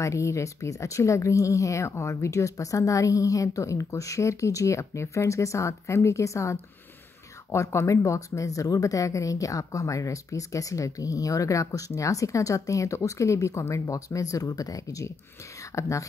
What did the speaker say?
हमारी रेसिपीज़ अच्छी लग रही हैं और वीडियोस पसंद आ रही हैं तो इनको शेयर कीजिए अपने फ्रेंड्स के साथ, फैमिली के साथ, और कमेंट बॉक्स में ज़रूर बताया करें कि आपको हमारी रेसिपीज़ कैसी लग रही हैं। और अगर आप कुछ नया सीखना चाहते हैं तो उसके लिए भी कमेंट बॉक्स में ज़रूर बताया कीजिए। अपना।